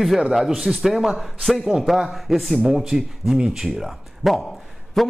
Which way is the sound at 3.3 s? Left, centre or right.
Centre.